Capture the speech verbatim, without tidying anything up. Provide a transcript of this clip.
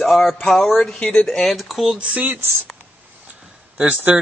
Are powered, heated, and cooled seats. There's thirty.